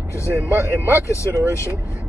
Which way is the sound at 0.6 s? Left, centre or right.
Right.